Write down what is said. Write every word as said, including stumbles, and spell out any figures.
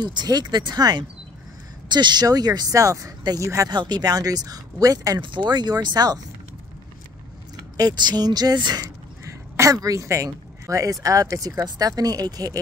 You take the time to show yourself that you have healthy boundaries with and for yourself, it changes everything. What is up? It's your girl Stephanie, A K A.